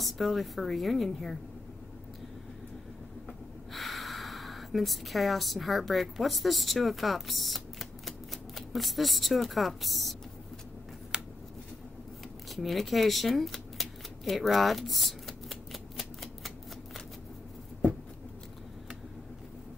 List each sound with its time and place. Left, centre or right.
0.0 s a woman's voice: centre
3.7 s speech: centre
11.1 s scissors: centre
12.4 s shuffling cards: centre